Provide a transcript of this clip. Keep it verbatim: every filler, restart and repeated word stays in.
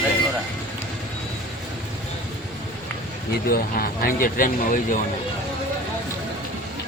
એ તો હા, સાંજે ટ્રેનમાં વહી જવાનું.